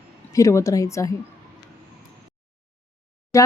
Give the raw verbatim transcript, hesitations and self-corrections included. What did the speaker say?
फिरवत राहायचं आहे. ज्या.